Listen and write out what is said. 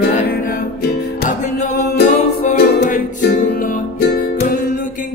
Right now, yeah. I've been all alone for way too long, yeah. Girl, you're looking.